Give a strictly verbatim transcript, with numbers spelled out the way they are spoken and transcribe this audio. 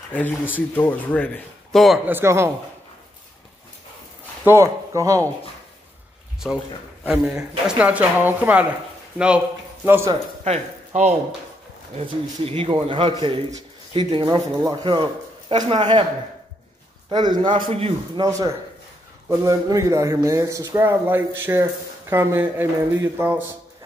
As you can see, Thor is ready. Thor, let's go home. Thor, go home. So, hey man, that's not your home. Come out there. No, no, sir. Hey, home. As you can see, he going in her cage. He thinking I'm finna lock her up. That's not happening. That is not for you. No, sir. But let, let me get out of here, man. Subscribe, like, share, comment. Hey, man, leave your thoughts.